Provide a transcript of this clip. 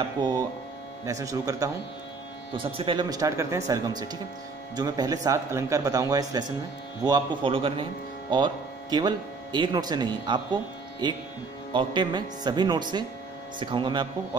आपको लेसन शुरू करता हूँ। तो सबसे पहले हम स्टार्ट करते हैं सरगम से, ठीक है। जो मैं पहले 7 अलंकार बताऊंगा इस लेसन में, वो आपको फॉलो करने हैं और केवल एक नोट से नहीं, आपको एक ऑक्टेव में सभी नोट से सिखाऊंगा मैं आपको।